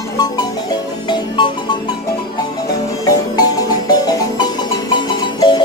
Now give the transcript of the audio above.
(no speech)